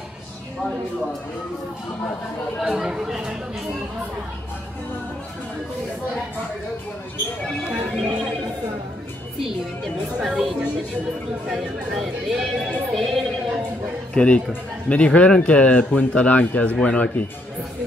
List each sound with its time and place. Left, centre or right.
2.6 s speech: centre
7.9 s speech: centre
10.1 s speech: centre
14.1 s speech: centre